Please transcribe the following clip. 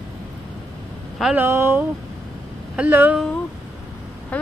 Hello，Hello。